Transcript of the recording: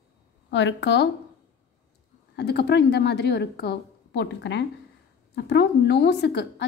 ஒரு கர்வ், அதுக்கப்புறம் இந்த மாதிரி ஒரு கர்வ் போட்டிருக்கிறேன். அப்புறம் நோஸுக்கு.